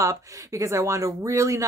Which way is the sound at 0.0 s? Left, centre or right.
Right.